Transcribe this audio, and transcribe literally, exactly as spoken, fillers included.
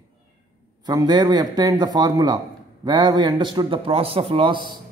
From there we obtained the formula where we understood the process of loss.